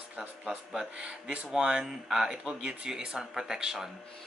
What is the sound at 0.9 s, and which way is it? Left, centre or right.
Speech, right.